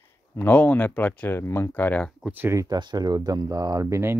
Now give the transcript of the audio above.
Nouă ne place mâncarea cu țirita să le o dăm, dar albinei.